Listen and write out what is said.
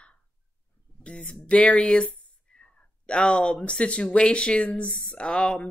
These various situations.